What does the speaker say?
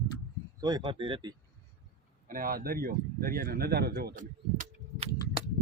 તોય ફરતી રહેતી. અને આ દરિયો, દરિયાનો નજારો જુઓ તમે.